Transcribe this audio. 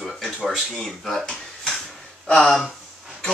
into our scheme. But.